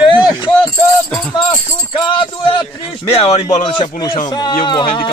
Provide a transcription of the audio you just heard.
Deixou todo machucado, é triste. Meia hora embolando shampoo no chão e eu morrendo de